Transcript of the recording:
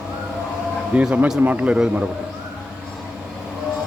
దీనికి సంబంధించిన మాటలు ఈరోజు మరొకటి.